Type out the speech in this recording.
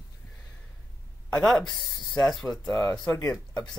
I got obsessed with, started to get obsessed.